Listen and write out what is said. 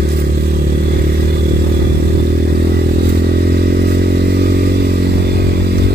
(no speech)